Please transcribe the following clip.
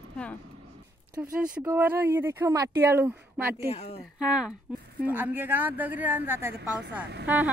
हाँ, तो friends, grower ये देखो माटी आलू, माटी। हाँ। आमगे गावात दगडी रान जाता ते पावसात। हाँ।